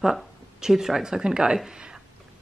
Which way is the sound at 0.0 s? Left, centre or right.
Centre.